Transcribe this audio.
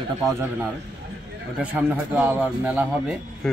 ওটা পাওয়া যাবে না আর। ওটার সামনে হয়তো আবার মেলা হবে।